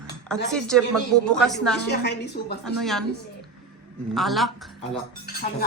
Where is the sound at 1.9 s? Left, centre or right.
Left.